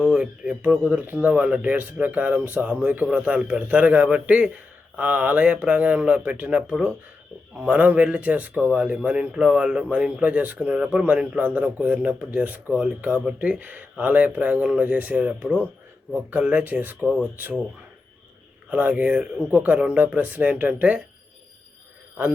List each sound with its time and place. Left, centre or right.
0.0 s speech: centre
18.7 s speech: right